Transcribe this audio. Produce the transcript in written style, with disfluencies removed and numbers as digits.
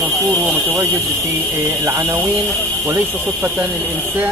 منصور هو متواجد في العناوين وليس صدفة. الإنسان.